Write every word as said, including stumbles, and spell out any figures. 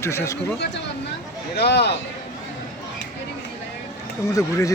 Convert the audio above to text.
শেষ করো। এর মধ্যে ঘুরে।